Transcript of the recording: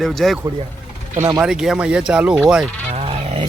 જય ખોડિયાર. અને અમારી ગેમ અહીંયા ચાલુ હોય.